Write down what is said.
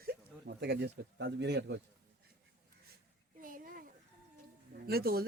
మొత్తం కట్ చేసుకోవచ్చు, కాదు మీరే కట్టుకోవచ్చు.